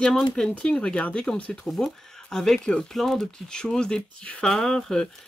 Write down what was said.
Diamond painting, regardez comme c'est trop beau, avec plein de petites choses, des petits phares.